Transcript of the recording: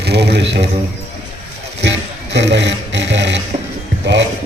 ಓಬಳೇಶ್ ಅವರು, ಮುಖಂಡರಾಗಿರ್ತಕ್ಕಂಥ ಬಾಬ್.